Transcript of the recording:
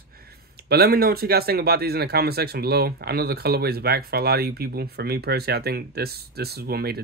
But let me know what you guys think about these in the comment section below. I know the colorway is back for a lot of you people. For me personally, I think this is what made the